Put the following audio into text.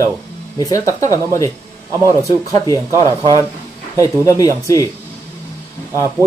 Lo mi fel tak tak an awm a ni. Amaherawhchu khatiang karah khan hei tuna mi ang chi.